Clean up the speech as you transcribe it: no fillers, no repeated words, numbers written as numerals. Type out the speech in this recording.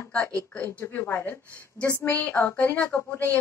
का एक interview viral, जिसमें करीना कपूर ने ये